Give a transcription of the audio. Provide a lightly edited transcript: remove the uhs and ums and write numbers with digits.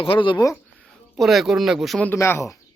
খরচ হবো, পরে করুন রাখবো। সুমন তুমি আহ।